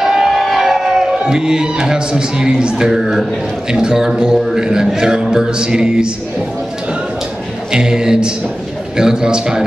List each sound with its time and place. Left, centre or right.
0.0 s emergency vehicle: centre
0.4 s a sound: centre
1.2 s a man's voice: centre
7.7 s speech: centre